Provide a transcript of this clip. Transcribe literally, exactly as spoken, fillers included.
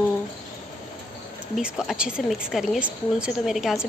अभी इसको अच्छे से मिक्स करेंगे स्पून से, तो मेरे ख्याल से।